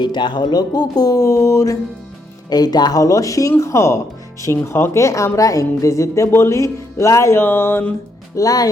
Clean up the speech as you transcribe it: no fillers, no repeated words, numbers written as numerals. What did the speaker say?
এটা হলো কুকুর। এইটা হলো সিংহ। সিংহকে আমরা ইংরেজিতে বলি লায়ন।